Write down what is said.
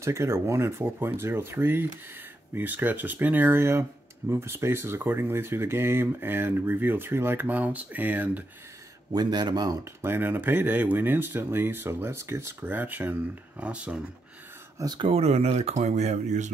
Ticket are 1 and 4.03. You scratch a spin area, move the spaces accordingly through the game, and reveal 3 like amounts and win that amount. Land on a payday, win instantly. So let's get scratching. Awesome. Let's go to another coin we haven't used in